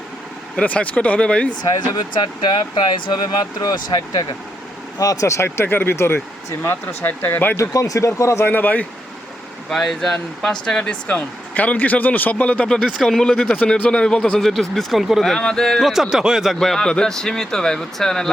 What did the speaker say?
এটা সাইজ কত হবে ভাই? সাইজ হবে 4টা, প্রাইস হবে মাত্র 60 টাকা। আচ্ছা, 60 টাকার ভিতরে। জি, মাত্র 60 টাকা। ভাই, একটু কনসিডার করা যায় না ভাই? ভাই যান, 5 টাকা ডিসকাউন্ট। কারণ কিসের জন্য সব মালে তো আপনার ডিসকাউন্ট মূল্য দিতেছেন, এর জন্য আমি বলতেছেন যে একটু ডিসকাউন্ট করে দেন, আমাদের প্রচারটা হয়ে যাক ভাই আপনাদের। সীমিত ভাই, বুঝছেন?